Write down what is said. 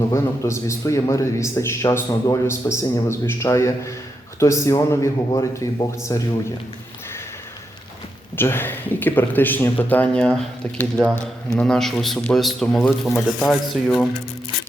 Новину, хто звістує мир, вістить щасну долю, спасіння возвіщає, хто Сіонові говорить, твій Бог царює. Отже, які практичні питання такі на нашу особисту молитву, медитацію.